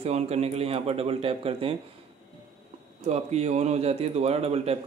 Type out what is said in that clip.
इसे ऑन करने के लिए यहाँ पर डबल टैप करते हैं तो आपकी ये ऑन हो जाती है। दोबारा डबल टैप।